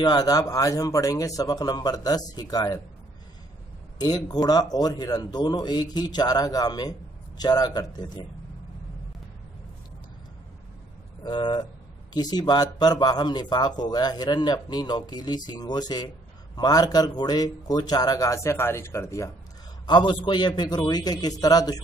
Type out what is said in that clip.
आदाब, आज हम पढ़ेंगे सबक नंबर 10 हिकायत। एक घोड़ा और हिरन दोनों एक ही चारागाह में चरा करते थे। किसी बात पर बाहम निफाक हो गया। हिरन ने अपनी नौकीली सींगों से मारकर घोड़े को चारागाह से खारिज कर दिया। अब उसको यह फिक्र हुई कि किस तरह दुश्मन।